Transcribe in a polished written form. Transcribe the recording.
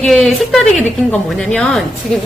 이게 색다르게 느낀 건 뭐냐면 지금.